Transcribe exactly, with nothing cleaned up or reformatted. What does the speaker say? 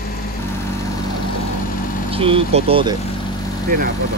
ちゅうことで。てなこと。